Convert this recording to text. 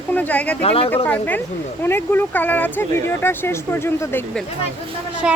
কোনো জায়গা থেকে নিতে পারবেন। অনেকগুলো কালার আছে, ভিডিওটা শেষ পর্যন্ত দেখবেন।